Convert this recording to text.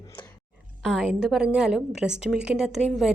എന്ത് പറഞ്ഞാലും ബ്രസ്റ്റ് മിൽക്കിന്റെ അത്രയും.